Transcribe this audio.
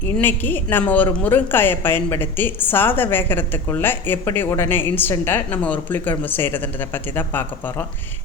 இன்றைக்கி நம்ம ஒரு முருங்கைக்காயை பயன்படுத்தி சாதம் வேகிறதுக்குள்ளே எப்படி உடனே இன்ஸ்டண்ட்டாக நம்ம ஒரு புளிக்குழம்பு செய்கிறதுன்றதை பற்றி தான் பார்க்க போகிறோம்.